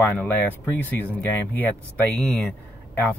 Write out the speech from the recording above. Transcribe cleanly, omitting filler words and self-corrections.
In the last preseason game, he had to stay in after.